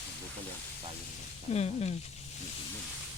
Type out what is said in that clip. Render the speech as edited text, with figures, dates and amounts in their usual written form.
รถมาแล้วตายอยู่นี่ นี่เป็นมุม